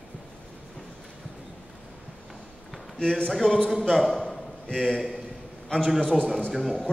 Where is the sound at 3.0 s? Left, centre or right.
Centre.